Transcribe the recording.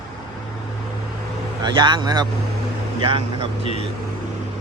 ยางนะครับ ยางนะครับที่